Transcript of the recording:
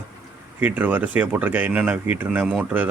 ஹீட்ரு வரிசையாக போட்டிருக்கேன். என்னென்ன ஹீட்ருன்னு மோட்ரு.